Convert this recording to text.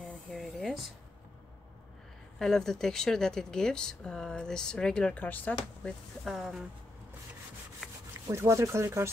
And here it is. I love the texture that it gives, this regular cardstock with watercolor cardstock.